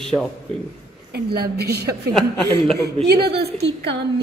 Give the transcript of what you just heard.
Shopping. And love shopping. And love You know those keep calm.